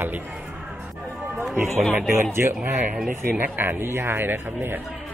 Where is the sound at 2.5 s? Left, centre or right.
Right.